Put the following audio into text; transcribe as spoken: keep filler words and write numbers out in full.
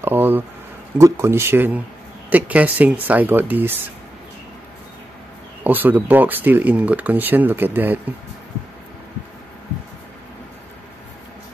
All good condition. Take care since I got this. Also the box still in good condition, look at that.